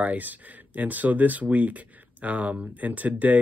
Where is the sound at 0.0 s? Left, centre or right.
Right.